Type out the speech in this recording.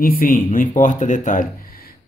Enfim, não importa detalhe.